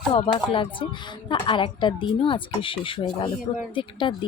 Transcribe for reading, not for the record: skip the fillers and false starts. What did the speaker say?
অবাক লাগছে। তা আর একটা দিনও আজকে শেষ হয়ে গেল। প্রত্যেকটা দিন।